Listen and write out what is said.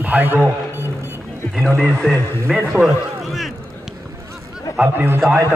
भाई को जिन्होंने इस मैच को अपनी ऊंचाई।